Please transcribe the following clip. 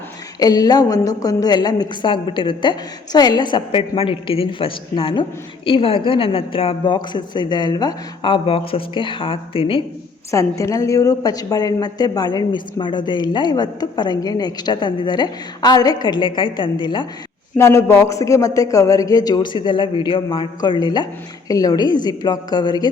ಎಲ್ಲ ಒಂದಕ್ಕೊಂದು ಎಲ್ಲ ಮಿಕ್ಸ್ ಆಗಿಬಿಟ್ಟಿರುತ್ತೆ. ಸೊ ಎಲ್ಲ ಸಪ್ರೇಟ್ ಮಾಡಿ ಇಟ್ಟಿದ್ದೀನಿ ಫಸ್ಟ್ ನಾನು. ಇವಾಗ ನನ್ನ ಹತ್ರ ಬಾಕ್ಸಸ್ ಇದೆ ಅಲ್ವಾ, ಆ ಬಾಕ್ಸಸ್ಗೆ ಹಾಕ್ತೀನಿ. ಸಂತೆನಲ್ಲಿ ಇವರು ಪಚ್ಚ ಬಾಳೆಹಣ್ಣು ಮತ್ತು ಬಾಳೆಹಣ್ಣು ಮಿಸ್ ಮಾಡೋದೇ ಇಲ್ಲ. ಇವತ್ತು ಪರಂಗಿ ಹಣ್ಣು ಎಕ್ಸ್ಟ್ರಾ ತಂದಿದ್ದಾರೆ, ಆದರೆ ಕಡಲೆಕಾಯಿ ತಂದಿಲ್ಲ. ನಾನು ಬಾಕ್ಸ್ಗೆ ಮತ್ತು ಕವರ್ಗೆ ಜೋಡಿಸಿದೆಲ್ಲ ವಿಡಿಯೋ ಮಾಡ್ಕೊಳ್ಳಿಲ್ಲ. ಇಲ್ಲಿ ನೋಡಿ, ಜಿಪ್ಲಾಕ್ ಕವರ್ಗೆ.